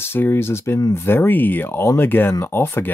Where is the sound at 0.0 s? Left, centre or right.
Left.